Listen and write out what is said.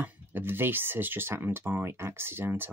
This has just happened by accident.